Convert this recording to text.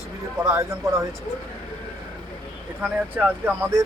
শিবিরের করা আয়োজন করা হয়েছে। এখানে হচ্ছে আজকে আমাদের।